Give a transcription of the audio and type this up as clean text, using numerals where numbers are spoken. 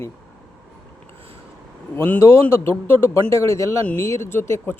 ಒಂದೊಂದು ದೊಡ್ಡ ದೊಡ್ಡ ಬಂಡೆಗಳಿದೆಲ್ಲ ನೀರು ಜೊತೆ.